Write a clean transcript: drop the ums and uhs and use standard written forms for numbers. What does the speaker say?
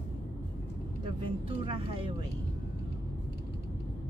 The Ventura Highway.